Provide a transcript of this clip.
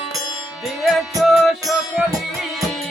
দিয়েছ সকলি।